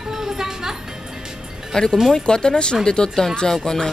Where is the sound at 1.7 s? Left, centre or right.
Left.